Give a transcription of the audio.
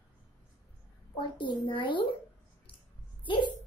49, 50.